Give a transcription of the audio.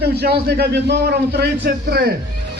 Учасника під номером 33.